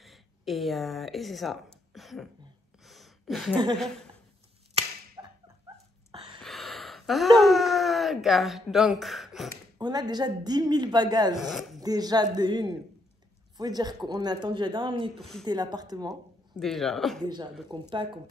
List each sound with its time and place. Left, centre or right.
0.0 s speech: centre
2.8 s gasp: centre
3.7 s speech: centre
4.7 s a sound: centre
6.4 s speech: centre
9.8 s speech: centre
11.3 s speech: centre
11.8 s speech: centre
15.1 s speech: centre
15.4 s speech: centre
16.5 s speech: centre
17.6 s speech: centre